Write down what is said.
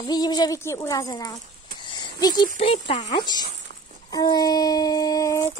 Vidím, že Vicky je urazená. Vicky, prepáč, ale.